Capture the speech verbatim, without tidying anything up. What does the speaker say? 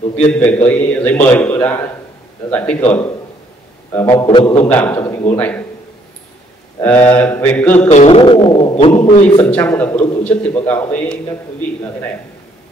Đầu tiên về cái giấy mời tôi đã, đã giải thích rồi, à, mong cổ đông thông cảm trong cái tình huống này. À, về cơ cấu bốn mươi phần trăm là cổ đông tổ chức thì báo cáo với các quý vị là thế này.